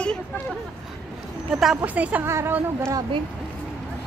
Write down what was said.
Natapos na isang araw, no? Grabe.